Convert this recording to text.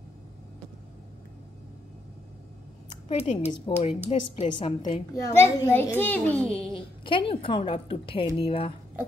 Waiting is boring. Let's play something. Yeah, let's play TV. Can you count up to 10, Eva?